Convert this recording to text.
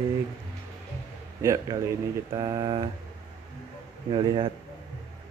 Ya, kali ini kita ngelihat.